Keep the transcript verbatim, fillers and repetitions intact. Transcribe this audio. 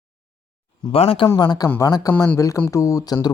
வணக்கம் வணக்கம் வணக்கம் and welcome to Chandru.